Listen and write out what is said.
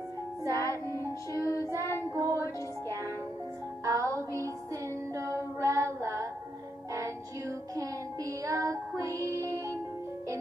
Satin shoes and gorgeous gowns. I'll be Cinderella, and you can be a queen.